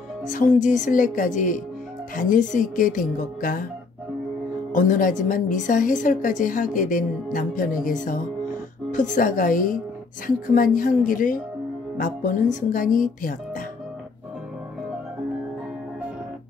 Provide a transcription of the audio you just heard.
성지 순례까지 다닐 수 있게 된 것과 어눌하지만 미사 해설까지 하게 된 남편에게서 풋사과의 상큼한 향기를 맛보는 순간이 되었다.